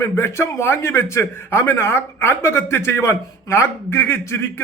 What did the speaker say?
വിഷം വാങ്ങി വെച്ച് ആമേൻ ആത്മഹത്യ ചെയ്യുവാൻ ആഗ്രഹിച്ചിരിക്കുന്ന.